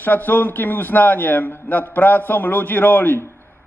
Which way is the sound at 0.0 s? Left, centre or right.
Left.